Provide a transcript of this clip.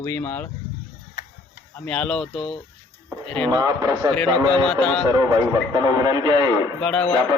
माळ. आम्ही आलो होतो महाप्रसाद चालू रेणुका आहे, तरी माता सर्व भाविक भक्तांना विनंती आहे की गडावर. आपण.